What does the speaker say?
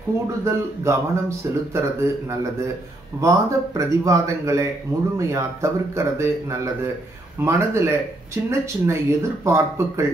கூடுதல் கவனம் செலுத்துறது நல்லது. வாத பிரதிவாதங்களை முழுமையா தவிர்க்கிறது நல்லது. மனதுல சின்ன சின்ன எதிர்பார்ப்புகள்.